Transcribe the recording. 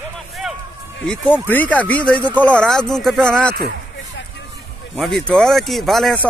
E complica a vida aí do Colorado no campeonato. Uma vitória que vale ressaltar.